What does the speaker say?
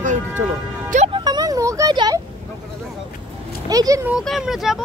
চলো চলো আমরা নৌকায় যাই। এই যে নৌকায় আমরা যাব।